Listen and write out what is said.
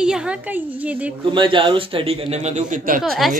यहाँ का ये देखो। तो मैं जा रहा हूँ स्टडी करने, मैं देखो कितना अच्छा हूँ।